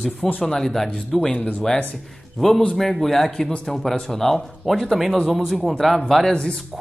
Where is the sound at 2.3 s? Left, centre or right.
Centre.